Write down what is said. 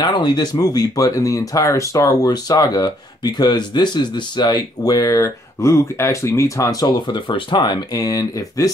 Not only this movie, but in the entire Star Wars saga, because this is the site where Luke actually meets Han Solo for the first time. And if this